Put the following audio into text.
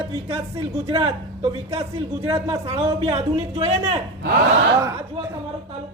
વિકાસશીલ ગુજરાત, તો વિકાસશીલ ગુજરાતમાં શાળાઓ બી આધુનિક જોઈએ ને? આ જુઓ તમારું તાલુકા.